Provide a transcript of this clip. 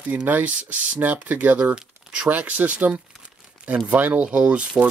The nice snap together track system and vinyl hose for